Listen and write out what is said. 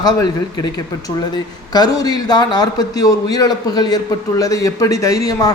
தகவல்கள் கிடைக்கப்பெற்றுள்ளது. கரூரில் தான் 41 உயிரிழப்புகள் ஏற்பட்டுள்ளதை எப்படி தைரியமாக